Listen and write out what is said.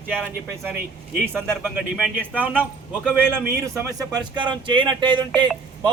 చేయాలని చెప్పేసి అని ఈ సందర్భంగా డిమాండ్ చేస్తా ఉన్నాం. ఒకవేళ మీరు సమస్య పరిష్కారం చేయనట్టయితే.